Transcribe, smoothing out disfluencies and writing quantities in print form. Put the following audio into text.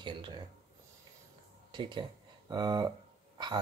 खेल रहे हैं। ठीक है।